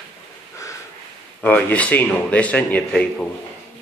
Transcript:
Oh, you've seen all this, haven't you, people?